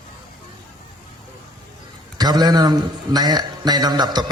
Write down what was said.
ครับและในลำดับต่อไป